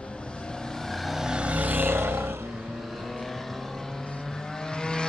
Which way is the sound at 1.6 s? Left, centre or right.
Right.